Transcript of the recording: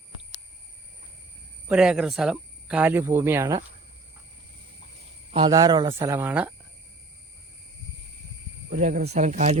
1 acre സ്ഥലം കാലി ഭൂമിയാണ്, ആധാരമുള്ള സ്ഥലമാണ്. 1 ഏക്കർ സ്ഥലം കാലി.